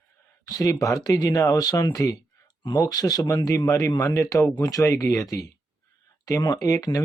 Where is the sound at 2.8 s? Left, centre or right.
Left.